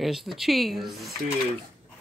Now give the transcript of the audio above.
Here's the cheese. Here's the cheese.